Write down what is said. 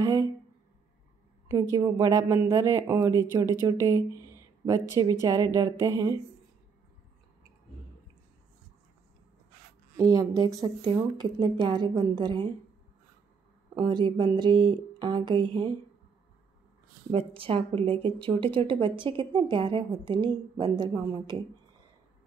है क्योंकि वो बड़ा बंदर है और ये छोटे छोटे बच्चे बेचारे डरते हैं। ये आप देख सकते हो कितने प्यारे बंदर हैं। और ये बंदरी आ गई है बच्चा को लेके। छोटे छोटे बच्चे कितने प्यारे होते नहीं बंदर मामा के।